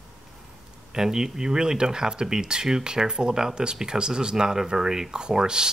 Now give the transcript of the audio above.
And you really don't have to be too careful about this because this is not a very coarse